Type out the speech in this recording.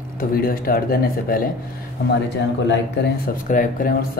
तो video start करने से पहले हमारे चैनल को लाइक करें, सब्सक्राइब करें और।